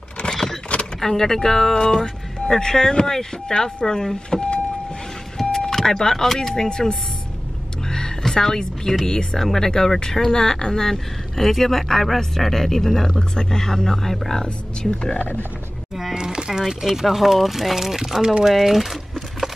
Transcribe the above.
I'm gonna go return my stuff from, I bought all these things from Sally's Beauty, so I'm gonna go return that, and then I need to get my eyebrows started, even though it looks like I have no eyebrows to thread. Okay, I like ate the whole thing on the way.